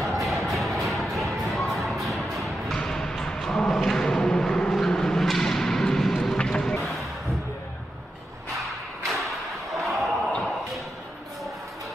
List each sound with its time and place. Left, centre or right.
0.0 s music: centre
2.7 s music: centre
3.4 s a sound: centre
4.7 s whip: centre
6.3 s music: centre
8.5 s thump: centre